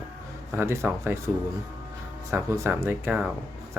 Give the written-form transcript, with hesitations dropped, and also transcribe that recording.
บรรทัดที่ 2 ใส่ 0 3คูณ3ได้ 9